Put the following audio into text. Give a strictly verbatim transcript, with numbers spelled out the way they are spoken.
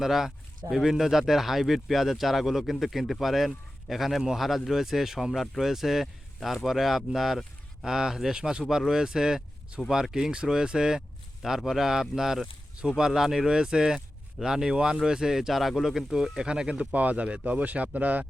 আপনারা বিভিন্ন জাতের হাইব্রিড পেঁয়াজের চারাগুলো কিন্তু কিনতে পারেন। এখানে মহারাজ রয়েছে, সম্রাট রয়েছে, তারপরে আপনার আহ, রেশমা সুপার রয়েছে, সুপার কিংস রয়েছে, তারপরে আপনার সুপার রানী রয়েছে, রানী ওয়ান রয়েছে। এই চারাগুলো কিন্তু এখানে কিন্তু পাওয়া যাবে। তো অবশ্যই আপনারা।